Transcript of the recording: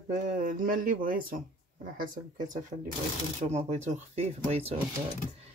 الماء اللي بغيتو، على حسب الكثافة اللي بغيتو نتوما، بغيتو خفيف بغيتو.